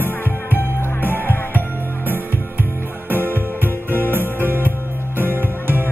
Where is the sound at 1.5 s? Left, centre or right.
Right.